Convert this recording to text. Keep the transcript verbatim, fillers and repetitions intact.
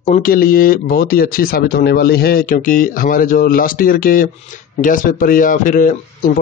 उनके लिए बहुत ही अच्छी साबित होने वाली है, क्योंकि हमारे जो लास्ट ईयर के गैस पेपर या फिर।